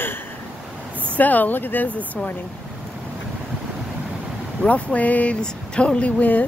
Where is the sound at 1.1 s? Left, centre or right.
Left.